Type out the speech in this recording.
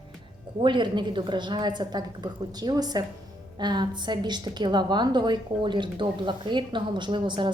Колір не відображається так, як би хотілося. Це більш такий лавандовий колір до блакитного, можливо, зараз.